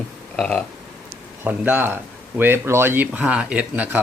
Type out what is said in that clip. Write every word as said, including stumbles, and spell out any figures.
เอ่อ Honda Wave หนึ่งร้อยยี่สิบห้า เอส นะครับ